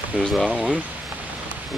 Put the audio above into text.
There's that one.